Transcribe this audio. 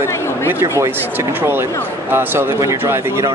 With your voice to control it, so that when you're driving you don't